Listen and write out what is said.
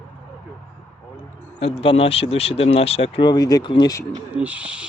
Od 12 do 17, a królowi wieków nie.